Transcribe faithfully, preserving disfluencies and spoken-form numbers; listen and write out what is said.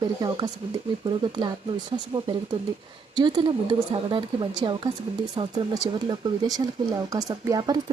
పెరిగే అవకాశం ఉంది. మీ పురోగతిలో ఆత్మవిశ్వాసము పెరుగుతుంది. జీవితంలో ముందుకు సాగడానికి మంచి అవకాశం ఉంది. సంవత్సరంలో చివరిలోపు విదేశాలకు వెళ్ళే అవకాశం. వ్యాపారస్తులు.